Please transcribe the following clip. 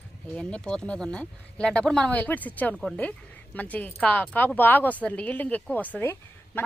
ఇవన్నీ పూత మీద ఉన్నాయి. ఇలాంటప్పుడు మనం లిక్విడ్స్ ఇచ్చామనుకోండి, మంచి కాపు బాగా వస్తుందండి, ఈల్డింగ్ ఎక్కువ వస్తుంది.